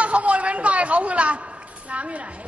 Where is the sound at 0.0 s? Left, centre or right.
Right.